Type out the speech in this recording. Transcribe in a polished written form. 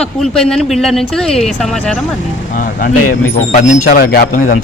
కూలిపోయిందని builder నుంచి సమాచారం అందింది. అంటే మీకు ఒక 10 నిమిషాల గ్యాప్ ఇదంతా.